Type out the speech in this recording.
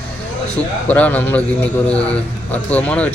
சூப்பராக நம்மளுக்கு இன்றைக்கி ஒரு அற்புதமான.